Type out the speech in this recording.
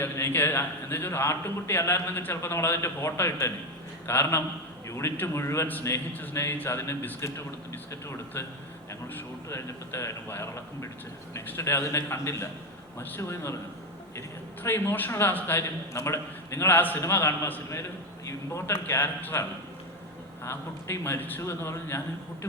എനിക്ക് എന്നുവെച്ചാൽ ഒരു ആട്ടിൻകുട്ടി അല്ലായിരുന്നെങ്കിൽ ചിലപ്പോൾ നമ്മളതിന്റെ ഫോട്ടോ ഇട്ടേനെ. കാരണം യൂണിറ്റ് മുഴുവൻ സ്നേഹിച്ച് സ്നേഹിച്ച് അതിന് ബിസ്ക്കറ്റ് കൊടുത്ത് ബിസ്ക്കറ്റ് കൊടുത്ത് ഞങ്ങൾ ഷൂട്ട് കഴിഞ്ഞപ്പോഴത്തെ അതിന് വയറിളക്കം പിടിച്ച് നെക്സ്റ്റ് ഡേ അതിനെ കണ്ടില്ല, മരിച്ചുപോയെന്ന് പറഞ്ഞു. എനിക്ക് എത്ര ഇമോഷണൽ ആ കാര്യം. നിങ്ങൾ ആ സിനിമ കാണുമ്പോൾ ആ സിനിമയിൽ ഇമ്പോർട്ടൻറ്റ് ക്യാരക്ടറാണ്. ആ കുട്ടി മരിച്ചു എന്ന് പറഞ്ഞ് ഞാൻ കുട്ടി.